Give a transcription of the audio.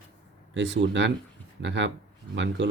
ในสูตรนั้นนะครับ มันก็